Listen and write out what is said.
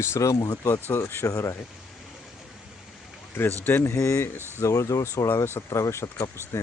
तिसरं महत्त्वाचं शहर आहे. ड्रेस्डेन हे जवळजवळ 16व्या 17व्या शतकापासून.